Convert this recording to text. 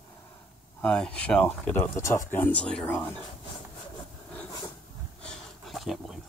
I shall get out the tough guns later on. I can't believe